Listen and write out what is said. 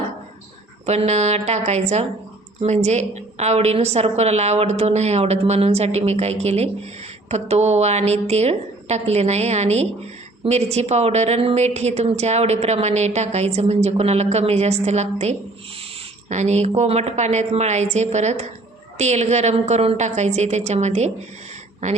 पण टाकायचा, म्हणजे आवडीनुसार कोणाला आवडतो नाही आवडत, म्हणूनसाठी मी काय केले, फक्त ओवा आणि तीळ टाकले नाही. आणि मिरची पावडर आणि मीठ हे तुमच्या आवडीप्रमाणे टाकायचं, म्हणजे कोणाला कमी जास्त लागते. आणि कोमट पाण्यात मळायचे, परत तेल गरम करून टाकायचे त्याच्यामध्ये. आणि.